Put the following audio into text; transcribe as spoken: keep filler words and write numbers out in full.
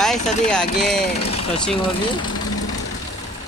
Guys अभी आगे crossing होगी।